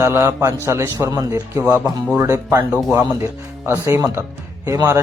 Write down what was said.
त्याला पांचालेश्वर मंदिर किंवा भांबुर्डे पांडव गुहा मंदिर असेही म्हणतात. हे महाराष्ट्र.